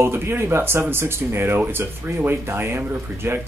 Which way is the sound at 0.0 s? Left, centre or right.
Right.